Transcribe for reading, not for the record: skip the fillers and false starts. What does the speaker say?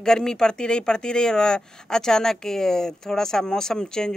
गर्मी पड़ती रही, पड़ती रही और अचानक थोड़ा सा मौसम चेंज।